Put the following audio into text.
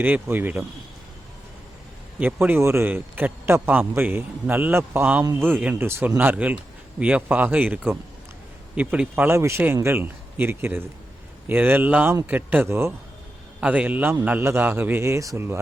போய்விடும். எப்படி ஒரு கெட்ட பாம்பை நல்ல பாம்பு என்று சொன்னார்கள், வியப்பாக இருக்கும். இப்படி பல விஷயங்கள் இருக்கிறது. எதெல்லாம் கெட்டதோ அதையெல்லாம் நல்லதாகவே சொல்வார்.